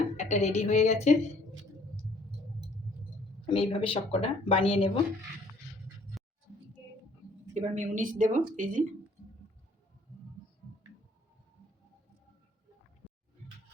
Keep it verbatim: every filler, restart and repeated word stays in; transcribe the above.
একটা রেডি হয়ে গেছে। আমি এইভাবে সবকটা বানিয়ে নেব। এবার মেয়োনিজ দেবো, এই যে।